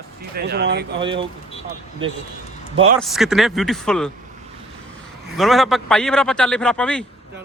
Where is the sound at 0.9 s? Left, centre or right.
Centre.